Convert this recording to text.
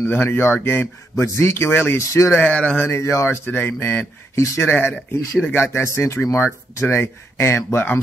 The 100-yard game. But Ezekiel Elliott should have had 100 yards today, man. He should have got that century mark today. But I'm